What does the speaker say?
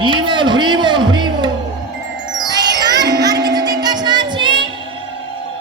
হরি বল, হরি বল, হরি বল। তাই এবার আর কিছু জিজ্ঞাসা আছে?